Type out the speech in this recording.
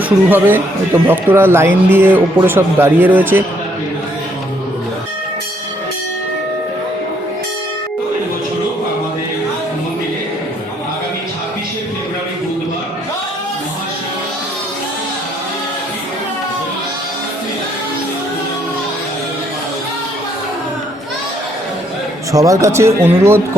শুরু হবে। তো ভক্তরা লাইন দিয়ে ওপরে সব দাঁড়িয়ে রয়েছে। সবার কাছে অনুরোধ।